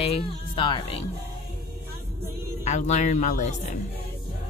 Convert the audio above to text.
Starving. I've learned my lesson.